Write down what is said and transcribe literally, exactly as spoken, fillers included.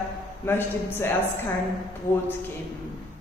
Möchte ihm zuerst kein Brot geben.